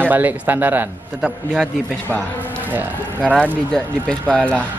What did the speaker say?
Balik ke standaran. Tetap di hati Vespa. Ya. Karena di Vespa lah.